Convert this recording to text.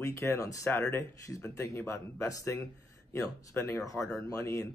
Weekend on Saturday. She's been thinking about investing, spending her hard-earned money in.